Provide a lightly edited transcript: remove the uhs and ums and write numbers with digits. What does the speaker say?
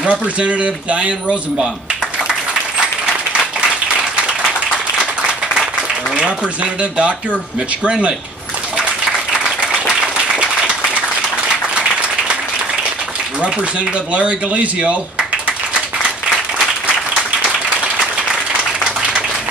Representative Diane Rosenbaum. Representative Dr. Mitch Grenley. Representative Larry Galizio.